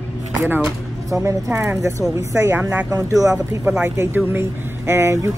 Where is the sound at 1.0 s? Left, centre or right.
Right.